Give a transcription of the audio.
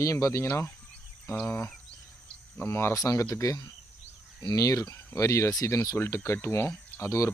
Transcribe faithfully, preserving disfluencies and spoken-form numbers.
இங்கேயும் பார்த்தீங்கன்னா நம்ம அரசாங்கத்துக்கு நீர் வரி ரசீதுன்னு சொல்லிட்டு கட்டுவோம். அது ஒரு.